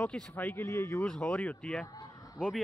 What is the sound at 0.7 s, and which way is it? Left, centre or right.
Speech, left.